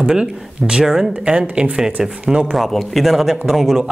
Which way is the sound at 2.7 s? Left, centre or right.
Centre.